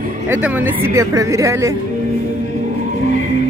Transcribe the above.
Это мы на себе проверяли.